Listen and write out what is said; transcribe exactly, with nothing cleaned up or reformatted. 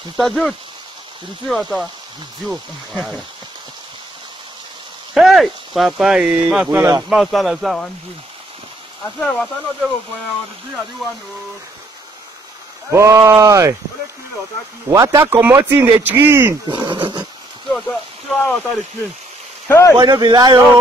Mister Jude, you see water? Video. Voilà. Hey, Papa eh, Boya. Ma stand like say I wan drink. I say water no dey for here, the drink I do one oh. Boy, Only clean water clean. Water comot in the tree. See water, see how water dey clean. Hey, boy, no be lie oh.